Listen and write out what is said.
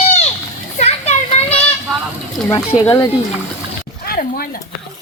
বাসিয়ে গেল। আরে ময়লা।